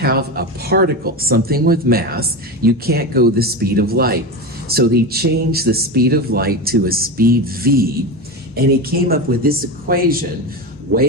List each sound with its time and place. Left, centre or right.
0.0 s speech: right